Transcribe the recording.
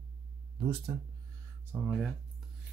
Lewiston, something like that.